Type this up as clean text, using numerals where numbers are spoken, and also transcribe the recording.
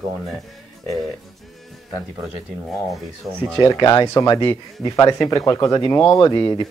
Con tanti progetti nuovi, insomma. Si cerca insomma di fare sempre qualcosa di nuovo, di